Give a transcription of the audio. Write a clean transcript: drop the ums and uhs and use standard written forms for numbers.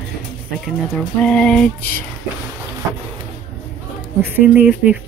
It's like another wedge. We've seen these before.